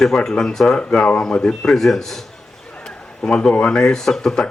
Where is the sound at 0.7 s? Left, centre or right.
Left.